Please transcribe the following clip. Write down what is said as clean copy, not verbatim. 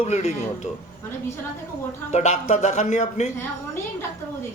Bleeding হতো। মানে বিছানা থেকে ওঠা। তা ডাক্তার দেখাননি আপনি? হ্যাঁ, অনেক ডাক্তারবাবু।